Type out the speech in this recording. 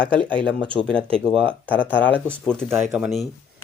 చాకలి ఐలమ్మ చూపిన తెగువ తరతరాలకు స్ఫూర్తిదాయకమని.